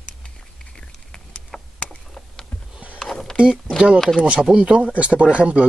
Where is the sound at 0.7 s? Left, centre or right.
Centre.